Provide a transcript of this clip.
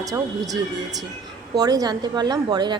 কাঁচাও ভিজিয়ে দিয়েছি। পরে জানতে পারলাম বরের।